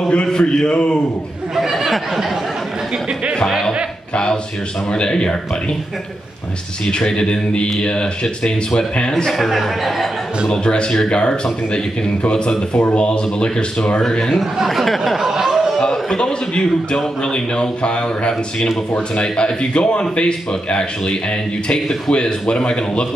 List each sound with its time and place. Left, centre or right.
0.1 s speech: left
1.6 s a sound: centre
4.1 s a sound: left
4.9 s speech: left
7.2 s speech: left
9.4 s speech: centre
10.5 s speech: left
14.7 s speech: centre
15.1 s a sound: centre
16.2 s a man's voice: left
19.3 s speech: left
21.7 s a man's voice: centre
22.1 s speech: left